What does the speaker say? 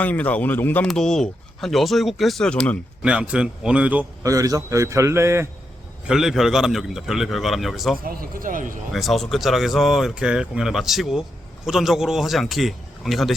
입니다. 오늘 농담도 한 6, 7개 했어요, 저는. 네, 암튼 오늘도 여기 어디죠? 여기 별내 별가람역입니다. 별내 별가람역에서 4호선 끝자락이죠. 네, 4호선 끝자락에서 이렇게 공연을 마치고 호전적으로 하지 않기 관객한테.